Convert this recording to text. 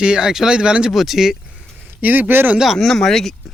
ஆக்சுவலாக இது விளைஞ்சி போச்சு. இதுக்கு பேர் வந்து அன்னம் அழகி.